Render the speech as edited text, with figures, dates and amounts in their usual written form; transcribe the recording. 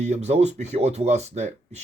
Їм за успіхи. От, власне,